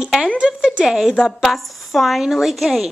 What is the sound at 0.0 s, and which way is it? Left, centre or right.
Speech, centre.